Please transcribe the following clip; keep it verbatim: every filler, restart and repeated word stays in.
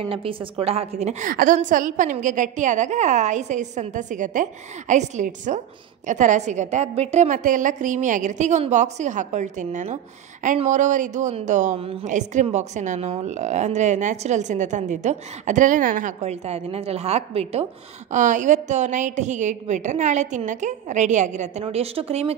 ಹಣ್ಣಿನ ಪೀಸಸ್ ಕೂಡ ಹಾಕಿದ್ದೀನಿ. ಅದೊಂದು ಸ್ವಲ್ಪ ನಿಮಗೆ ಗಟ್ಟಿಯಾದಾಗ ಐಸ್ ಐಸ್ ಅಂತ ಸಿಗುತ್ತೆ, ಐಸ್ ಲೀಡ್ಸು ಥರ ಸಿಗುತ್ತೆ. ಅದು ಬಿಟ್ಟರೆ ಮತ್ತೆ ಎಲ್ಲ ಕ್ರೀಮಿ ಆಗಿರುತ್ತೆ. ಈಗ ಒಂದು ಬಾಕ್ಸಿಗೆ ಹಾಕ್ಕೊಳ್ತೀನಿ ನಾನು. And more over ಇದು ಒಂದು ಐಸ್ ಕ್ರೀಮ್ ಬಾಕ್ಸೇ ನಾನು ಅಂದರೆ ನ್ಯಾಚುರಲ್ಸಿಂದ ತಂದಿದ್ದು, ಅದರಲ್ಲೇ ನಾನು ಹಾಕ್ಕೊಳ್ತಾ ಇದ್ದೀನಿ. ಅದರಲ್ಲಿ ಹಾಕಿಬಿಟ್ಟು ಇವತ್ತು ನೈಟ್ ಹೀಗೆ ಇಟ್ಬಿಟ್ರೆ ನಾಳೆ ತಿನ್ನೋಕ್ಕೆ ರೆಡಿ ಆಗಿರುತ್ತೆ. ನೋಡಿ ಎಷ್ಟು ಕ್ರೀಮಿ.